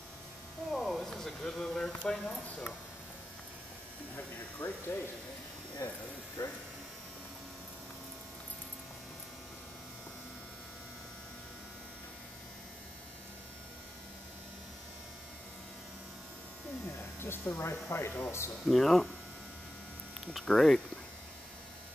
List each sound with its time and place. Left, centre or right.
0.7 s a sound: centre
4.6 s speech: left
5.8 s speech: left
17.2 s speech: left
18.7 s speech: centre
20.4 s speech: centre